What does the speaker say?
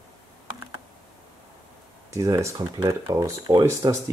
Dieser ist komplett aus Oyster.